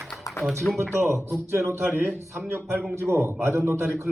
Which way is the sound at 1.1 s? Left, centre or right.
Right.